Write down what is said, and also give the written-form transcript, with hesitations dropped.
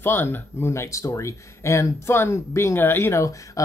Fun Moon Knight story, and fun being,